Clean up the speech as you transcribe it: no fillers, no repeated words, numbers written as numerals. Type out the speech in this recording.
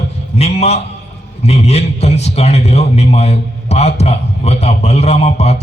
ನೀವು ಏನು ಕನಸು ಕಾಣಿದಿರೋ, ನಿಮ್ಮ ಪಾತ್ರ ಇವತ್ತು ಆ ಬಲರಾಮ ಪಾತ್ರ.